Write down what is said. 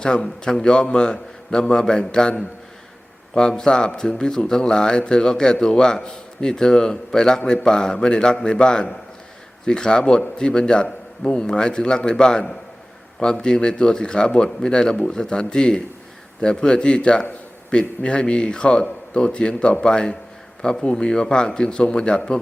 ช่างย้อมมานำมาแบ่งกัน ความทราบถึงภิกษุทั้งหลายเธอก็แก้ตัวว่านี่เธอไปลักในป่าไม่ได้ลักในบ้าน สิกขาบทที่บัญญัติมุ่งหมายถึงลักในบ้าน ความจริงในตัวสิกขาบทไม่ได้ระบุสถานที่แต่เพื่อที่จะปิดไม่ให้มีข้อโต้เถียงต่อไปพระผู้มีพระภาคจึงทรงบัญญัติเพิ่ม